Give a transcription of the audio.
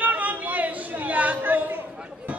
Rán mi èṣù yàgò.